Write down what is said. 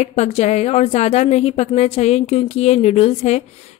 पक जाए और ज़्यादा नहीं पकना चाहिए क्योंकि ये नूडल्स है।